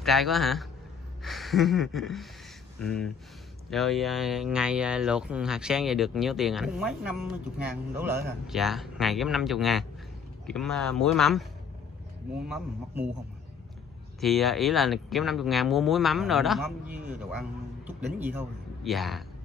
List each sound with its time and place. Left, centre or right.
0.0 s speech: centre
12.4 s speech: centre
14.2 s a man's voice: centre